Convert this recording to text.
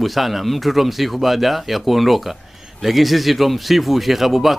Sana mtu twamsifu baada ya kuondoka, lakini sisi twamsifu Sheikh Abubakar.